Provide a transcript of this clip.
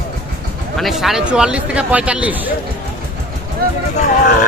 মানে 44.5 থেকে 45।